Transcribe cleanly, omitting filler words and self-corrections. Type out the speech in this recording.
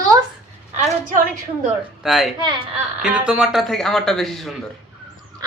আর হচ্ছে অনেক সুন্দর। তাই? হ্যাঁ। কিন্তু তোমারটা থেকে আমারটা বেশি সুন্দর।